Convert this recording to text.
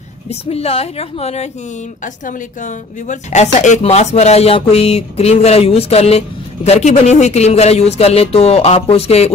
बिस्मिल्लाहिर्रहमानिर्रहीम, अस्सलाम वालेकुम व्यूअर्स। ऐसा एक मास्क वगैरह या कोई क्रीम वगैरह यूज़ कर लें, घर की बनी हुई क्रीम वगैरह यूज़ कर लें तो आपको उसके।